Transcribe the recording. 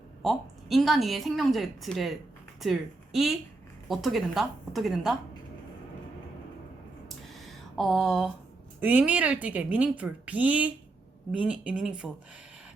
어? 인간 이외의 생명체들의 들이 어떻게 된다? 어떻게 된다? 의미를 띠게 meaningful, be meaningful.